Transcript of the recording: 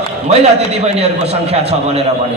महिला दिदीबहिनीहरूको सङ्ख्या छ भनेर भने।